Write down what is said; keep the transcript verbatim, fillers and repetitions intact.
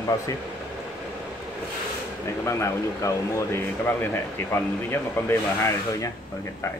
Bao ship. Đấy, các bác nào có nhu cầu mua thì các bác liên hệ, chỉ còn duy nhất một con bê em hai này thôi nhé. Còn hiện tại.